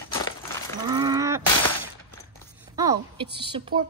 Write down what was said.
Oh, it's a support.